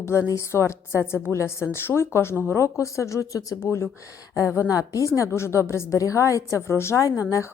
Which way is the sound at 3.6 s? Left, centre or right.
Left.